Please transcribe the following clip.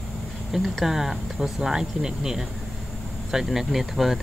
អញ្ចឹងគឺការធ្វើ slide គឺអ្នកគ្នាស្រេចតែអ្នកគ្នាធ្វើ។